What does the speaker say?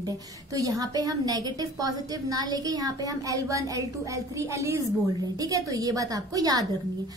है। तो यहाँ पे हम नेगेटिव पॉजिटिव ना लेके यहाँ पे हम L1, L2, L3 alleles बोल रहे हैं, ठीक है। तो ये बात आपको याद रखनी है।